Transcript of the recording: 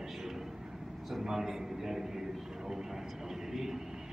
Some money will be dedicated for overtime for LAD.